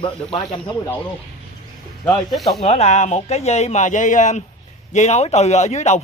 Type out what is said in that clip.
Được 360 độ luôn. Rồi tiếp tục nữa là một cái dây mà dây nối từ ở dưới đầu.